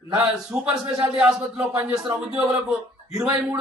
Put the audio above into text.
Super speciality ఆసుపత్రిలో పనిచేస్తున్న ఉద్యోగులకు 23.